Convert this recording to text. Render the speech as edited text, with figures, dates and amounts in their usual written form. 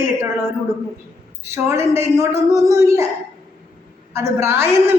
ഇട്ടുള്ള ഒരു ഉടുപ്പും, ഷോളിന്റെ ഇങ്ങോട്ടൊന്നും ഒന്നുമില്ല. അത് ബ്രായെന്ന്.